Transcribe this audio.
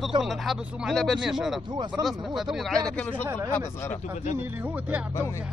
تدخل للحبس وما على بالناش. هو بالرسمي قادرين العائلة كانوا يشدوا الحبس. اعطيني اللي هو تعب تو.